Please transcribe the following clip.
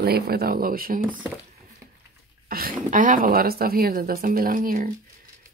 Live without lotions. I have a lot of stuff here that doesn't belong here.